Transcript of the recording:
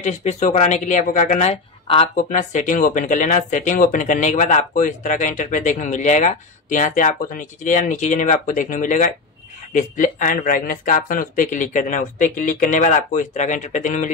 Speed show कराने के लिए आपको क्या करना है, आपको अपना सेटिंग ओपन कर लेना। सेटिंग ओपन करने के बाद आपको इस तरह का इंटरफेस देखने को मिल जाएगा। तो यहाँ से आपको तो नीचे चले जाना, नीचे जाने में आपको देखने को मिलेगा display and brightness का ऑप्शन, उस पर क्लिक कर देना। उस पर क्लिक करने के बाद आपको इस तरह का इंटरफेस देखने को मिल।